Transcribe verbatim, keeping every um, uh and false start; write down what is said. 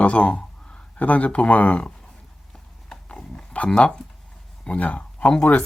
그래서 해당 제품을 반납? 뭐냐, 환불했.